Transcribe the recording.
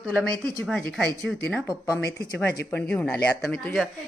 तुला मेथीची भाजी खायची होती ना, पप्पा मेथीची भाजी पण घेऊन आले. आता मी तुझ्या.